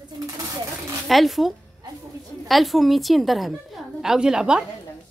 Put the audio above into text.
1200 درهم. عاودي العبار.